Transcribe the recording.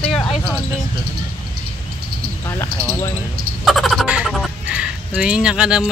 To your eyes only. Bahala ka sa buhay mo. Reyna ka naman.